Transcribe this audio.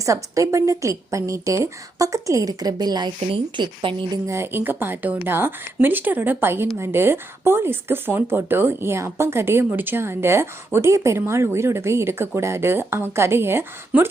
Subscribe பண்ண click பண்ணிட்டு பக்கத்தில் இருக்கிற பெல் ஐக்கனையும் கிளிக் பண்ணிடுங்க. இங்கே பார்த்தோன்னா மினிஸ்டரோட பையன் வந்து போலீஸ்க்கு ஃபோன் போட்டு என் அப்பன் கதையை முடிச்ச அந்த உதய பெருமாள் உயிரோடவே இருக்கக்கூடாது, அவன் கதையை முடிச்சு.